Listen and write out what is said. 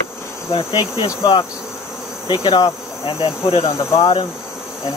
I'm going to take this box, take it off, and then put it on the bottom and